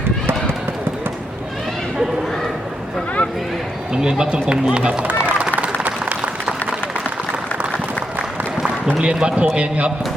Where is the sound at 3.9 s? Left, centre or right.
Centre.